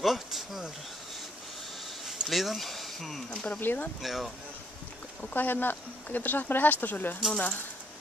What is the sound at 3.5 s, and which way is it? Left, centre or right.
Speech, left.